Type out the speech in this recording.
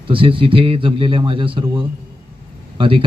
तसेच इथे जमलेल्या माझ्या सर्व अधिकारी.